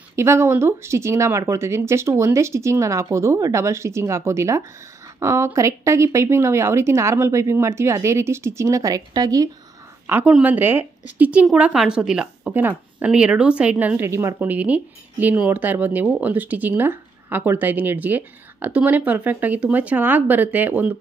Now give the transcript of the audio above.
ಇವಾಗ ಒಂದು ಸ್ಟಿಚಿಂಗ್ನ ಮಾಡ್ಕೊಳ್ತಾ ಇದ್ದೀನಿ. ಜಸ್ಟ್ ಒಂದೇ ಸ್ಟಿಚಿಂಗ್ ನಾನು ಹಾಕೋದು, ಡಬಲ್ ಸ್ಟಿಚಿಂಗ್ ಹಾಕೋದಿಲ್ಲ. ಕರೆಕ್ಟಾಗಿ ಪೈಪಿಂಗ್ ನಾವು ಯಾವ ರೀತಿ ನಾರ್ಮಲ್ ಪೈಪಿಂಗ್ ಮಾಡ್ತೀವಿ ಅದೇ ರೀತಿ ಸ್ಟಿಚಿಂಗ್ನ ಕರೆಕ್ಟಾಗಿ ಹಾಕೊಂಡು ಬಂದರೆ ಸ್ಟಿಚಿಂಗ್ ಕೂಡ ಕಾಣಿಸೋದಿಲ್ಲ, ಓಕೆನಾ. ನಾನು ಎರಡೂ ಸೈಡ್ ನಾನು ರೆಡಿ ಮಾಡ್ಕೊಂಡಿದ್ದೀನಿ. ಇಲ್ಲಿ ನೋಡ್ತಾ ಇರ್ಬೋದು ನೀವು, ಒಂದು ಸ್ಟಿಚಿಂಗ್ನ ಹಾಕೊಳ್ತಾ ಇದ್ದೀನಿ ಎಡ್ಜ್ಗೆ. ತುಂಬಾ ಪರ್ಫೆಕ್ಟಾಗಿ ತುಂಬ ಚೆನ್ನಾಗಿ ಬರುತ್ತೆ. ಒಂದು.